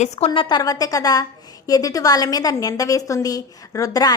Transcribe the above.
తెలుసుకున్న తర్వాతే కదా ఎదుటి వాళ్ళ మీద నింద వేస్తుంది. రుద్ర.